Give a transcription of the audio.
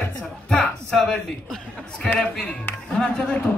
Ta, sta per lì. Scarabinieri. Ma l'ha già detto.